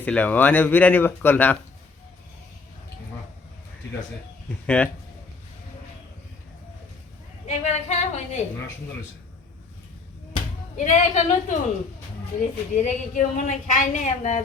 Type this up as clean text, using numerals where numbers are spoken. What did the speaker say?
ছিলাম মানে বিরিয়ানি পাক করলাম। ঠিক আছে। হ্যাঁ। একবারে খারাপ হয়নি। না, সুন্দর হয়েছে। এটা একটা নতুন রেসিপি, এটা কি কেউ মনে হয় খায় নাই আমরা।